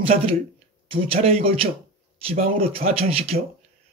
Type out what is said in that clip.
검사들을 두 차례에 걸쳐 지방으로 좌천시켜.